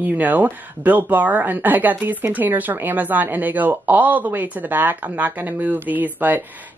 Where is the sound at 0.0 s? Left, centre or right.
Right.